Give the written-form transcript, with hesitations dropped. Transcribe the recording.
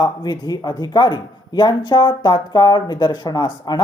विधी अधिकारी यांच्या तात्काळ निदर्शनास आणा.